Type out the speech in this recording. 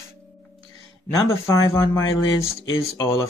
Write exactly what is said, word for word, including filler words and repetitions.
Number five on my list is Olaf.